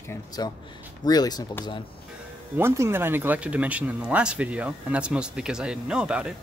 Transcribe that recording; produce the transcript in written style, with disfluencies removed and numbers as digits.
can. So, really simple design. One thing that I neglected to mention in the last video, and that's mostly because I didn't know about it,